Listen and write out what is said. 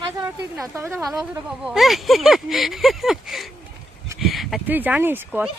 ঠিক না, তবে তো ভালোবাসাটা পাবো। আর তুই জানিস কত।